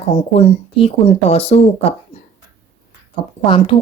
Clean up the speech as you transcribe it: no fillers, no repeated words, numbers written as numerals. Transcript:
ของคุณที่คุณต่อสู้กับความทุกข์